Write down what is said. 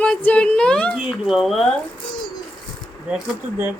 আমার জন্য। কি গিফট বাবা, দেখো তো, দেখো।